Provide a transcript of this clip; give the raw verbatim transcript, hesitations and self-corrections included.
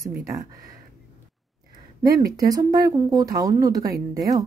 있습니다. 맨 밑에 선발 공고 다운로드가 있는데요.